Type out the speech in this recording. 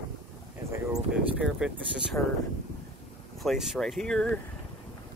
As I go over this parapet, this is her place right here.